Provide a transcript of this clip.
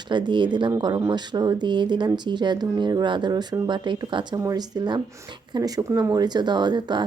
দিয়ে দিলাম, গরম মশলাও দিয়ে দিলাম, জিরা, ধনিয়ার গুঁড়ো, আদা রসুন বাটা, একটু কাঁচামরিচ দিলাম। এখানে শুকনো মরিচও দেওয়া যেত।